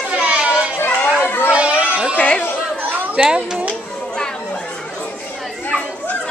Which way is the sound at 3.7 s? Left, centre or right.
Centre.